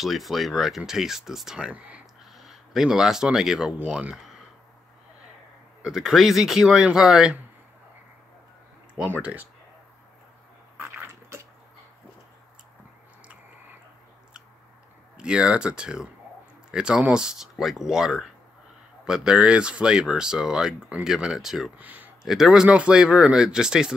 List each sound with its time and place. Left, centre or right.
0.0 s speech: centre
2.3 s speech: centre
5.8 s speech: centre
8.9 s speech: centre
15.1 s speech: centre
21.7 s speech: right
22.2 s speech: centre